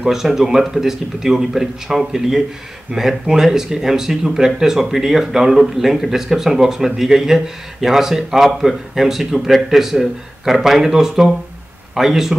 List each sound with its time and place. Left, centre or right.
0.0 s speech: centre